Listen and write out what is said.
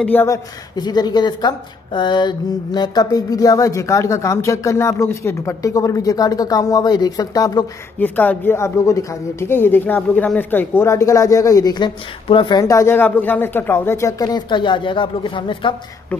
दिया हुआ है। इसी तरीके से इसका नेक का पेज भी दिया हुआ है। जेकार्ड का काम चेक करना है आप लोग, इसके दुपट्टे के ऊपर भी जेकार्ड का काम हुआ हुआ है, ये देख सकते हैं आप लोग। ये इसका ये आप लोगों को दिखा दिया, ठीक है। ये देख लें आप लोग के सामने इसका एक और आर्टिकल आ जाएगा, ये देख लें पूरा फ्रंट आ जाएगा आप लोग के सामने। इसका ट्राउजर चेक करें, इसका ये आ जाएगा आप लोग के सामने इसका।